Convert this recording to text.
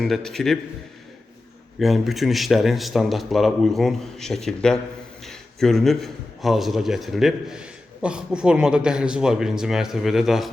Tikilib. Yəni bütün işlərin standartlara uyğun şəkildə görünüb, hazıra gətirilib. Bax, bu formada dəhlizi var birinci mərtəbədə daxil.